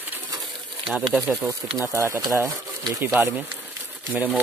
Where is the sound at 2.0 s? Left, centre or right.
Right.